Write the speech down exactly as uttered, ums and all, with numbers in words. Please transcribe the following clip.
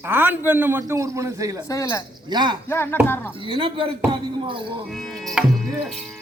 ஆண் பெண்ணை மட்டும் உற்பத்தி செய்யல. செய்யல. ஏன்? ஏன், என்ன காரணம்? இனப்பெருக்கம் அதிகமாகும். எப்படி?